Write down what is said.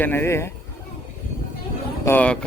అనేది.